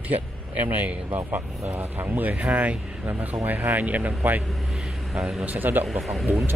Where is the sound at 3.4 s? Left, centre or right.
Right.